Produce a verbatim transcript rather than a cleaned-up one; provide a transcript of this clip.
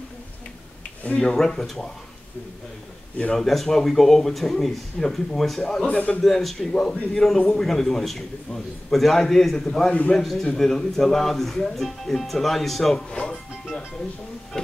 In your repertoire. You know, that's why we go over techniques. You know, people might say, oh, you're not gonna do that in the street. Well, you don't know what we're gonna do in the street. But the idea is that the body registers it to allow, this, to, to allow yourself.